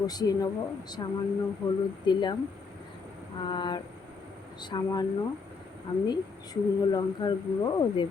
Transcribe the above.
কষিয়ে নেব। সামান্য হলুদ দিলাম আর সামান্য আমি শুকনো লঙ্কার গুঁড়োও দেব।